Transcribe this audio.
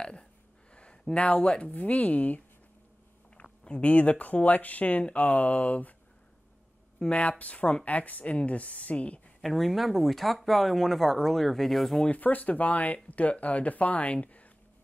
Now let V be the collection of maps from X into C. And remember, we talked about in one of our earlier videos, when we first defined